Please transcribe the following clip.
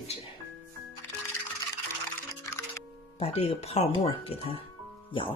把这个泡沫给它舀。